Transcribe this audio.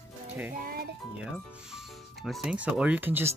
Okay. Dad? Yeah, I think so. Or you can just